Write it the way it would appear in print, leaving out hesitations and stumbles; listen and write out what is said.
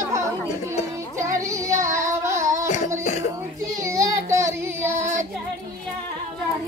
भौजी चढ़ियावा हमरी ऊंची अटरिया।